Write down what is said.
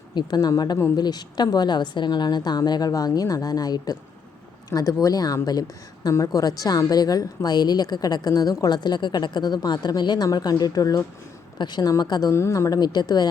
ഇപ്പം നമ്മുടെ മുമ്പിൽ ഇഷ്ടം പോലെ അവസരങ്ങളാണ് താമരകൾ വാങ്ങി നടാനായിട്ട്. അതുപോലെ ആമ്പലും. നമ്മൾ കുറച്ച് ആമ്പലുകൾ വയലിലൊക്കെ കിടക്കുന്നതും കുളത്തിലൊക്കെ കിടക്കുന്നതും മാത്രമല്ലേ നമ്മൾ കണ്ടിട്ടുള്ളൂ. പക്ഷെ നമുക്കതൊന്നും നമ്മുടെ മുറ്റത്ത് വരാൻ.